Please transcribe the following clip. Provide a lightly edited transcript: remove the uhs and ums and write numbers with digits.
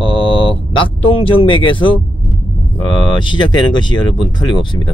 낙동정맥에서 시작되는 것이 여러분 틀림없습니다.